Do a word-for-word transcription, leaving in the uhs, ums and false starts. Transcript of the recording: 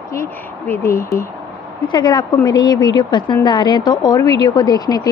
की विधि। अगर आपको मेरे ये वीडियो पसंद आ रहे हैं तो और वीडियो को देखने के